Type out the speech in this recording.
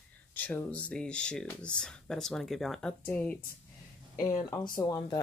Chose these shoes. But I just want to give y'all an update. And also on the